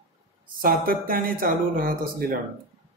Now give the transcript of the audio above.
सातत्याने चालू राहत असलेला.